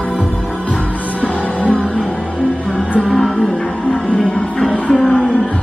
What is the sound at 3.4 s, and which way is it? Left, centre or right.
Music, left.